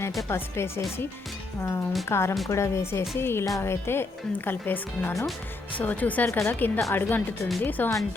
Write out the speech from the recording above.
అయితే పసుపు వేసేసి కారం కూడా వేసేసి ఇలాగైతే కలిపేసుకున్నాను. సో చూసారు కదా, కింద అడుగంటుతుంది. సో అంటే.